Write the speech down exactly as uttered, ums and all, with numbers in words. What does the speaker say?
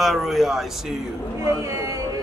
Royal, I see you. Yeah, yeah.